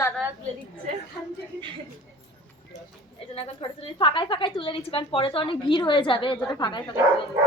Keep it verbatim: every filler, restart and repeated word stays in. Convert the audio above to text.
দাদারা তুলে দিচ্ছে, এই জন্য এখন ফটো তুলে ফাঁকায় ফাঁকায় তুলে নিচ্ছি, কারণ পরে তো অনেক ভিড় হয়ে যাবে, এই জন্য ফাঁকায় ফাঁকায় তুলে নিচ্ছি।